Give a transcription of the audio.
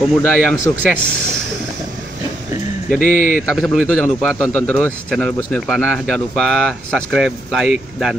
Pemuda yang sukses. Jadi, tapi sebelum itu jangan lupa tonton terus channel Bos Nirvana. Jangan lupa subscribe, like, dan